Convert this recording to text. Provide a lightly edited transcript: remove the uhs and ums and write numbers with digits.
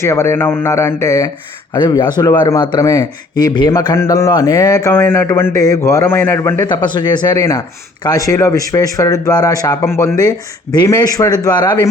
ఎవరైనా ఉన్నారా అంటే అది వ్యాసుల వారు మాత్రమే. ఈ భీమఖండంలో అనేకమైనటువంటి ఘోరమైనటువంటి తపస్సు చేశారు ఈయన. కాశీలో విశ్వేశ్వరుడి ద్వారా శాపం పొంది భీమేశ్వరుడి ద్వారా